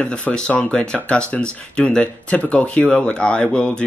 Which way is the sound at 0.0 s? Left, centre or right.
Centre.